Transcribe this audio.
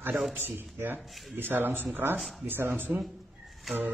Ada opsi ya, bisa langsung keras, bisa langsung.